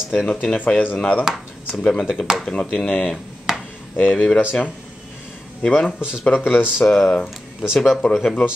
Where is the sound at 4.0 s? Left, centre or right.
Left.